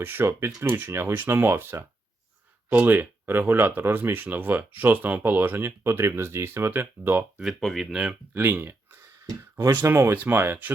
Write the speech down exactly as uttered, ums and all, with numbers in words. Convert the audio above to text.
Що підключення гучномовця, коли регулятор розміщено в шостому положенні, потрібно здійснювати до відповідної лінії. Гучномовець має.